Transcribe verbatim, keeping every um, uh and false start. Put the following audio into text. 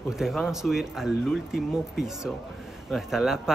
Ustedes van a subir al último piso, donde está la